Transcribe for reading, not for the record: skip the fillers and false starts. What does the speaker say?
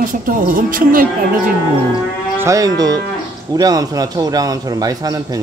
속도가 엄청나게 빨라지 뭐. 사장님도 우량암소나 초우량암소를 많이 사는 편이에요?